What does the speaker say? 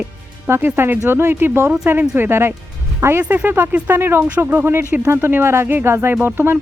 পাকিস্তানের জন্য একটি বড় চ্যালেঞ্জ হয়ে দাঁড়ায়। আইএসএফ এ পাকিস্তানের অংশগ্রহণের সিদ্ধান্ত নেওয়ার আগে গাজায় বর্তমান